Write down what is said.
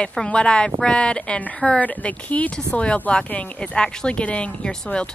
From what I've read and heard, the key to soil blocking is actually getting your soil to